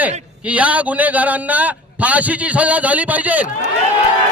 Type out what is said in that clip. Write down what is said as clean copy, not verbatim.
की या गुन्हेगारांना फाशीची सजा झाली पाहिजे.